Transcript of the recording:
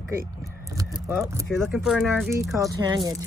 Great. Well, if you're looking for an RV, call Tanya.